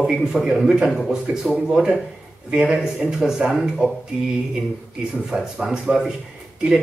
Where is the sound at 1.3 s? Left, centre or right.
Centre.